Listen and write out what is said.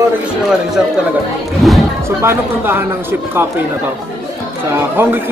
Nagsinungaling, sarap talaga. So paano puntahan ng Ship Cafe na to? Sa Hongik.